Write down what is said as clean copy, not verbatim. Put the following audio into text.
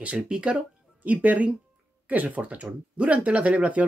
Que es el pícaro, y Perrin, que es el fortachón. Durante la celebración,